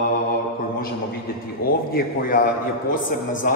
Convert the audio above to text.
koju možemo vidjeti ovdje, koja je posebna zato